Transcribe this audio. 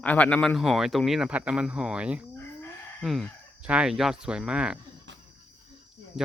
ผัดน้ำมันหอยตรงนี้นะผัดน้ำมันหอย ใช่ยอดสวยมาก